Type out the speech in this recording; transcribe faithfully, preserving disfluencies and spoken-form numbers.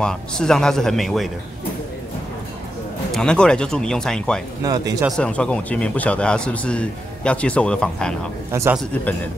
话，事实上它是很美味的。啊，那过来就祝你用餐愉快。那等一下社长出来跟我见面，不晓得他是不是要接受我的访谈啊？但是他是日本人。